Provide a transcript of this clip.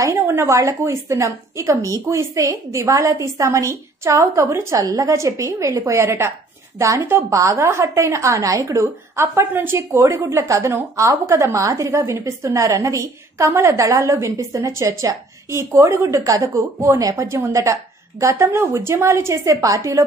పైన ఉన్న వాళ్లకు ఇస్తున్నాం, ఇక మీకు ఇస్తే దివాళా తీస్తామని చావు కబురు చల్లగా చెప్పి వెళ్లిపోయారట. దానితో బాగా హట్టైన ఆ నాయకుడు అప్పట్నుంచి కోడిగుడ్ల కథను ఆవు కథ మాదిరిగా వినిపిస్తున్నారన్నది కమల దళాల్లో వినిపిస్తున్న చర్చ. ఈ కోడిగుడ్డు కథకు ఓ నేపథ్యం ఉందట. గతంలో ఉద్యమాలు చేసే పార్టీలో